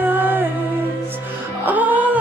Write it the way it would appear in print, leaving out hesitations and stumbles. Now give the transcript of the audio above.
All.